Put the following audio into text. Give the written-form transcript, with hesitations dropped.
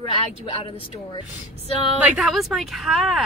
Drag you out of the store. So like, that was my cat.